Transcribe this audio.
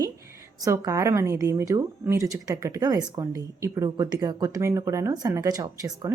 So కారం అనేది మీరు మీ రుచికి తగ్గట్టుగా వేసుకోండి. ఇప్పుడు కొద్దిగా కొత్తిమీరను కూడాను సన్నగా చాప్ చేసుకొని.